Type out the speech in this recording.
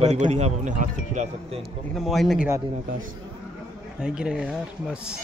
बड़ी बड़ी आप अपने हाथ से खिला सकते हैं इनको। देखना मोबाइल ना गिरा देना आकाश। नहीं गिरेगा यार बस।